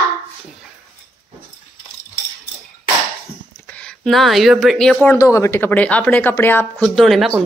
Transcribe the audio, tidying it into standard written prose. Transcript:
ना, ये कौन धोगा बेटे कपड़े? अपने कपड़े आप खुद धोने, मैं कौन।